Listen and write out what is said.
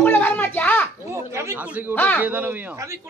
வரமாட்டியா? அசைக்கு விட்டா கீழே தானே விழும். கதைக்குள்ள.